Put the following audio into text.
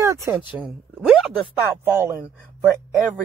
Attention. We have to stop falling for every